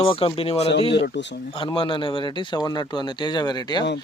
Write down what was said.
Company వాళ్ళది. 702 స్వామి. హనుమాన్ అనే variety, 702 అనే తేజ వెరైటీ.